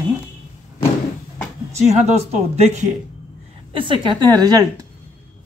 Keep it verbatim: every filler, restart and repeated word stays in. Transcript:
जी हाँ दोस्तों, देखिए, इसे कहते हैं रिजल्ट।